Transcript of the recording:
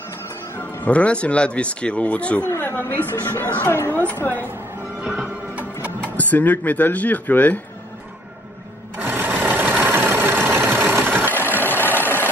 Runāsim latviski, lūdzu. Lai man visu šo nost vai? C'est mieux que Metal Gear, purée.